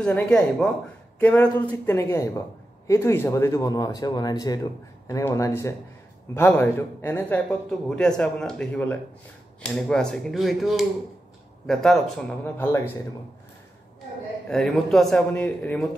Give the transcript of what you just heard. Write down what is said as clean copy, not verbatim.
যেনেকৈ আহিব কেমেৰাটো ঠিক তেনেকৈ আহিব, সেইটো হিচাপত এইটো বনোৱা হৈছে, বনাই দিছে, এইটো এনেকৈ বনাই দিছে, ভাল হয় এইটো। এনে ট্ৰাইপডটো বহুতেই আছে আপোনাৰ দেখিবলৈ, এনেকুৱা আছে, কিন্তু এইটো বেটাৰ অপশ্যন, আপোনাৰ ভাল লাগিছে এইটো মোৰ। ৰিম'টটো আছে, আপুনি ৰিম'টটো।